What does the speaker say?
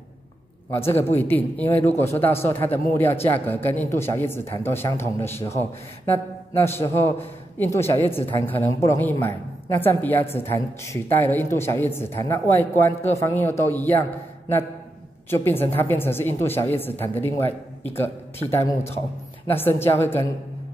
啊，这个不一定，因为如果说到时候它的木料价格跟印度小叶紫檀都相同的时候，那时候印度小叶紫檀可能不容易买，那赞比亚紫檀取代了印度小叶紫檀，那外观各方面又都一样，那就变成它变成是印度小叶紫檀的另外一个替代木头，那身价会跟。